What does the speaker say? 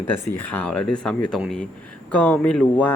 แต่สีขาวแล้วด้วยซ้ำอยู่ตรงนี้ ก็ไม่รู้ว่า